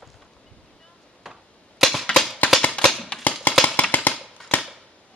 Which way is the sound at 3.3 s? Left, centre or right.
Left.